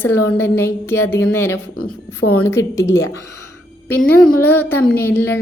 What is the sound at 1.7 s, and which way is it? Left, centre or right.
Speech, left.